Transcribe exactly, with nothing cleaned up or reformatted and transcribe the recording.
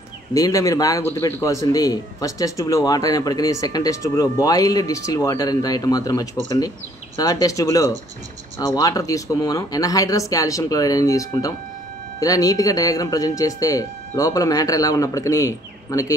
దీంట్లో మీరు బాగా గుర్తుపెట్టుకోవాల్సింది ఫస్ట్ టెస్ట్ ట్యూబ్లో వాటర్ అయినప్పటికీ సెకండ్ టెస్ట్ ట్యూబ్లో boiled distil water అని రాయటం మాత్రం మర్చిపోకండి. థర్డ్ టెస్ట్ ట్యూబ్లో వాటర్ తీసుకోము మనం, anhydrous calcium chloride అని తీసుకుంటాం. ఇలా నీట్గా డయాగ్రామ్ ప్రజెంట్ చేస్తే లోపల మ్యాటర్ ఎలా ఉన్నప్పటికీ మనకి.